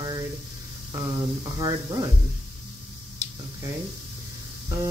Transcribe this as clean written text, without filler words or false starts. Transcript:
hard run. Okay.